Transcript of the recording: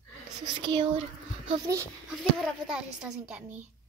I'm so scared. Hopefully whatever that is doesn't get me.